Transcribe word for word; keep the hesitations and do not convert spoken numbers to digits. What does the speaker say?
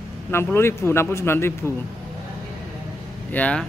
enam puluh ribu, enam puluh sembilan ribu. Ya.